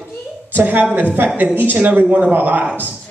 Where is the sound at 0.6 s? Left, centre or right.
Right.